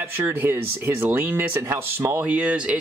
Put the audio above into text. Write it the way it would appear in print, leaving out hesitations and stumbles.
Captured his leanness and how small he is.